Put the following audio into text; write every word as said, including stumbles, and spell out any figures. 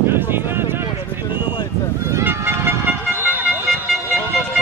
Центр поля, не перебивай центр.